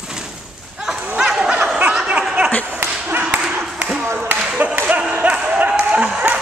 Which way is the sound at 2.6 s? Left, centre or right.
Right.